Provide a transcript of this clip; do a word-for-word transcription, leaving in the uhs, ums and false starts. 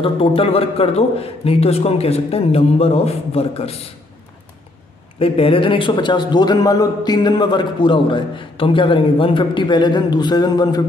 तो total work कर दो, नहीं तो इसको हम कह सकते हैं number of workers. भाई पहले दिन एक सौ पचास, दो दिन मान लो तीन दिन में वर्क पूरा हो रहा है, तो हम क्या करेंगे एक सौ पचास पहले दिन, दूसरे दिन एक सौ पचास।